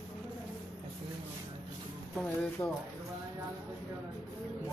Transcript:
ఏదైతే.